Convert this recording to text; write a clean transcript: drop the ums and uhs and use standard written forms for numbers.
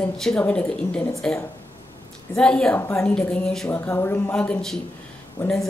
Zan ci gaba daga inda na tsaya. Za a iya amfani da ganyen shuwaka wurin magance wannan.